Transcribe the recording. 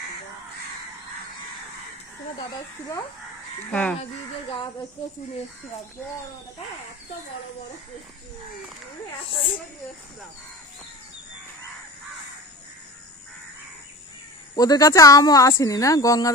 তোমার দাদা এসেছিল, হ্যাঁ। দিদিদের গা কচু নিয়ে এসেছিলাম, বড় দেখো এত বড় বড় কচু, এত বড় নিয়ে এসেছিলাম। ওদের কাছে আমও আসেনি না গঙ্গা।